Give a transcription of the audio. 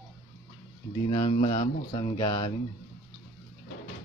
Hindi namin malaman kung saan galing.